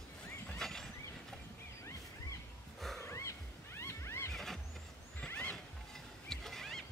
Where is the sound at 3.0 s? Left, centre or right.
Left.